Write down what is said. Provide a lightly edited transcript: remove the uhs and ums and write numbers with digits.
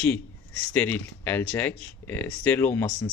2 steril əlcək, steril olmasının.